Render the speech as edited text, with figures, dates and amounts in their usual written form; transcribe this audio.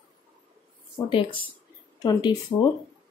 What x? 24.